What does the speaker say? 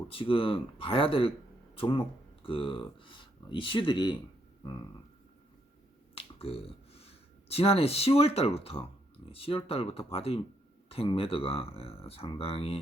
지금 봐야 될 종목 그 이슈들이 그 지난해 10월 달부터 바디텍메드가 상당히